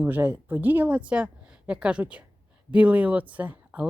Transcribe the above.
Вже подіяла ця, як кажуть, білило це, але.